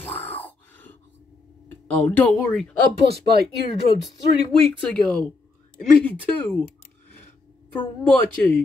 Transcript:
Oh, don't worry. I bust my eardrums 3 weeks ago. Me too. For watching.